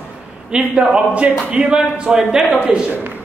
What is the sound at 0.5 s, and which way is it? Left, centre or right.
Speech, centre.